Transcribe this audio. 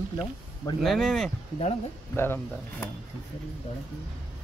पिलाऊं? बढ़िया। नहीं नहीं नहीं, दाड़म का? दाड़म दाड़म। हाँ, ठीक है, दाड़म।